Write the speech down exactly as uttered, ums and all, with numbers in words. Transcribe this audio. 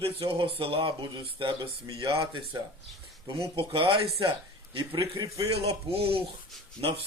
Цього села будуть з тебе сміятися. Тому покайся і прикріпи лапух на.